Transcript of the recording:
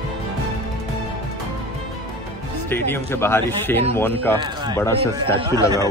Stadium के बाहर ही Shane Warne का बड़ा सा स्टैचू लगा।